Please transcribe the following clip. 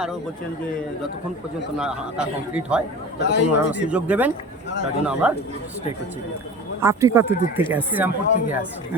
আরও বলছেন যে যতক্ষণ পর্যন্ত না আঁকা কমপ্লিট হয় ততক্ষণ ওনারা সুযোগ দেবেন, তার জন্য আমরা স্টে করছি। আপনি কত দূর থেকে আসছেন? শ্রীরামপুর থেকে আসছি।